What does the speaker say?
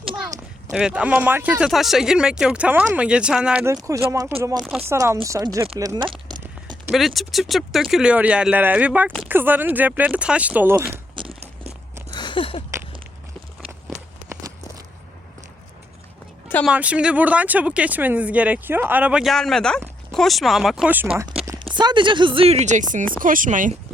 Evet ama markete taşla girmek yok, tamam mı? Geçenlerde kocaman kocaman taşlar almışlar ceplerine. Böyle çıp çıp çıp dökülüyor yerlere. Bir baktık kızların cepleri taş dolu. Tamam, şimdi buradan çabuk geçmeniz gerekiyor. Araba gelmeden. Koşma ama koşma. Sadece hızlı yürüyeceksiniz. Koşmayın.